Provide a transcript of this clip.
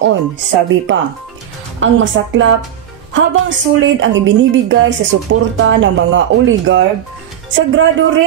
Sabi pa. Ang masaklap, habang sulit ang ibinibigay sa suporta ng mga oligarch, sagrado rin.